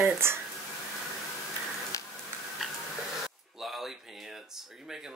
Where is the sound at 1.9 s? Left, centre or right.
Left.